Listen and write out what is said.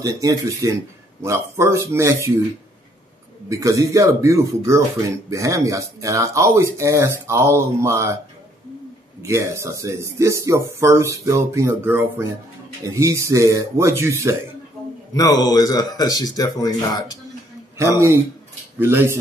Interesting when I first met you, because he's got a beautiful girlfriend behind me, and I always ask all of my guests, I said, is this your first Filipino girlfriend? And he said, what'd you say? No, she's definitely not. How many relationships?